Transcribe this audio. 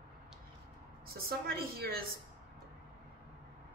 So somebody here is